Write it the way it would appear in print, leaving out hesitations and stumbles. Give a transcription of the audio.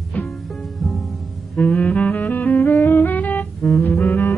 (no speech)